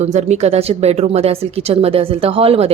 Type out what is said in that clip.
जर मी कदाचित बेडरूममध्ये असेल, किचनमध्ये असेल तर हॉलमध्ये.